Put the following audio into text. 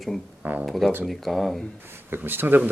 좀 보다 그렇죠. 보니까. 네, 그럼 시청자분들.